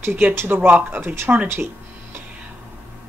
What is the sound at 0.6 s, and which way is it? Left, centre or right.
Speech, right.